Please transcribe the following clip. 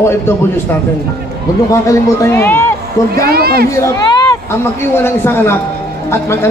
OFWs natin. Huwag niyo kakalimutan yan. Kung gaano kahirap ang mag-iwan ng isang anak at mag